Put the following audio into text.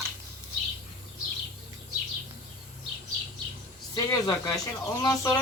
Seviyoruz arkadaşlar. Ondan sonra.